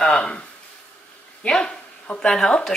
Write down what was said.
Yeah, hope that helped.